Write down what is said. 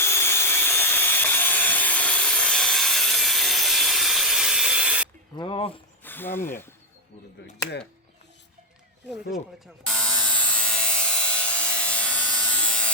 No, na mnie. Kurde, gdzie? Ja też poleciał.